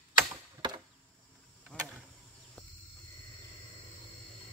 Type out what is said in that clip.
Quá đẹp này.